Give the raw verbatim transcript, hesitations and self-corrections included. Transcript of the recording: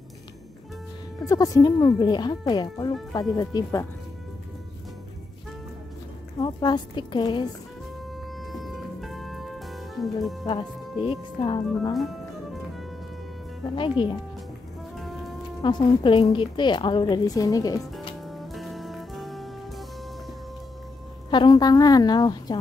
Itu kesini mau beli apa ya? Kok lupa tiba-tiba. Oh, plastik guys. Mau beli plastik sama apa lagi ya? Langsung blank gitu ya kalau udah di sini guys. Sarung tangan, oh jangan.